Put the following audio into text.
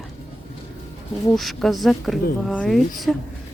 Вушка закриваються.